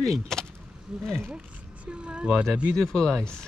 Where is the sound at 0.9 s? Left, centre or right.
Right.